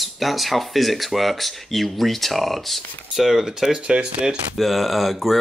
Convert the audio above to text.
That's how physics works, you retards. So the toast toasted, the grill.